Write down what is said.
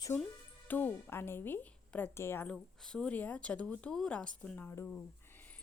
చున్, తూ అనేవి ప్రత్యయాలు. సూర్య చదువుతూ రాస్తున్నాడు.